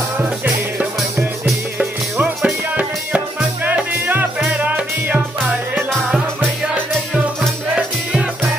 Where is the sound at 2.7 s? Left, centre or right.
Right.